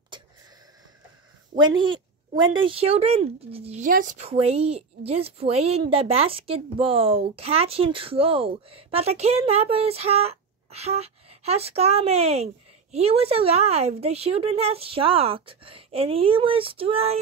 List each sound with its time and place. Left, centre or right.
1.6 s a woman's voice: centre